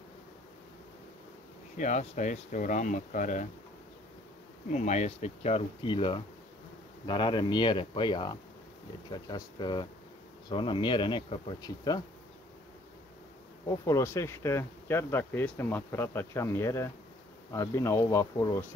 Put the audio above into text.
Și asta este o ramă care nu mai este chiar utilă, dar are miere pe ea, deci această zonă miere necăpăcită o folosește chiar dacă este maturată acea miere, albina o va folosi.